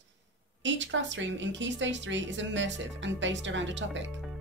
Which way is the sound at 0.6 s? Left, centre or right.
Right.